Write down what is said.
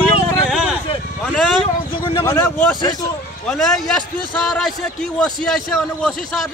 মানে ওসি, মানে SP sir আইছে কি ওসি আইছে, মানে ওসি স্যার।